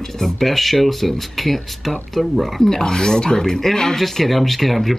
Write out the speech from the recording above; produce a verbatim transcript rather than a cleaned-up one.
The best show since Can't Stop the Rock No, on Royal Caribbean. And I'm just kidding. I'm just kidding. I'm just